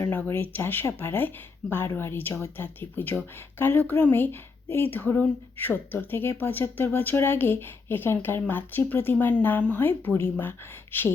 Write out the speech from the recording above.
নগরের চাষাপাড়ায় বারোয়ারি জগদ্ধাত্রী পুজো। কালক্রমে এই ধরুন 70 থেকে 75 বছর আগে এখানকার মাতৃ প্রতিমার নাম হয় বুড়িমা। সেই।